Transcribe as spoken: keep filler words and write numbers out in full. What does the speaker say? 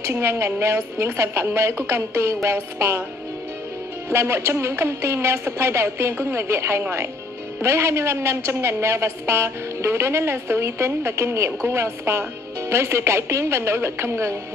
Chuyên gia ngành nails, những sản phẩm mới của công ty Well Spa. Là một trong những công ty nail supply đầu tiên của người Việt hải ngoại. Với hai mươi lăm năm trong ngành nail và spa, đủ để nói lên sự uy tín và kinh nghiệm của Well Spa. Với sự cải tiến và nỗ lực không ngừng.